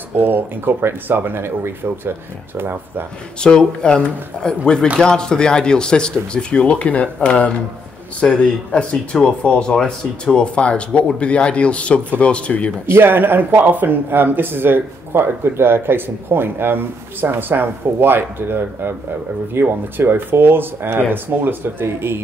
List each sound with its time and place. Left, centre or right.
0.2 s speech: right
3.3 s speech: centre
12.8 s speech: right